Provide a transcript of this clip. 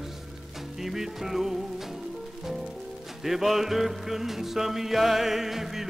I mit blod. Det var lykken, som jeg ville.